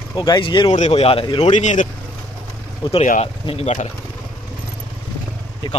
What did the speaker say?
ओ guys ये road देखो यार, ये रोड ही नहीं है इधर। उतर यार, नहीं नहीं बैठा रहा। ये।